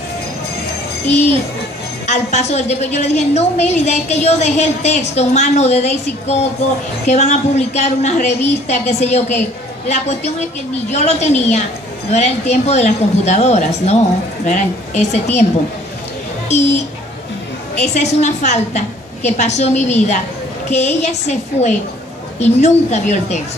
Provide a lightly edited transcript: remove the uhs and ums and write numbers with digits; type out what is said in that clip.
Y al paso del tiempo yo le dije: no, Mélida, es que yo dejé el texto en mano de Daisy Coco, que van a publicar una revista, qué sé yo qué. La cuestión es que ni yo lo tenía, no era el tiempo de las computadoras, no, no era ese tiempo. Y esa es una falta que pasó en mi vida, que ella se fue y nunca vio el texto.